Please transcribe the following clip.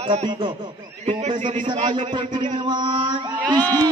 Rabido. Tumabay sa Mr. Ayo, 43 naman. Is